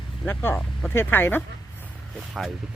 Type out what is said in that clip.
แล้วก็ประเทศไทยเนาะ ประเทศไทย